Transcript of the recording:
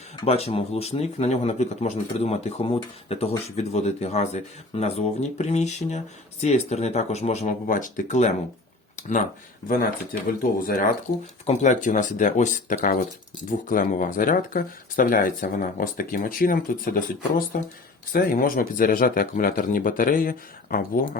Бачимо глушник, на нього, наприклад, можна придумати хомут для того, щоб відводити гази назовні приміщення. З цієї сторони також можемо побачити клему на 12-вольтову зарядку. В комплекті у нас іде ось така от двохклемова зарядка. Вставляється вона ось таким чином. Тут все досить просто. Все, і можемо підзаряджати акумуляторні батареї або